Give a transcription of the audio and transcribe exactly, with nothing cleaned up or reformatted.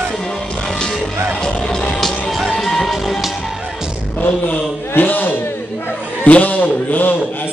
Hold on. Yo. Yo, yo. I